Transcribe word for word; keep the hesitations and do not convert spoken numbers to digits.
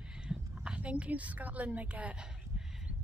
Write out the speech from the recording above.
I think in Scotland they get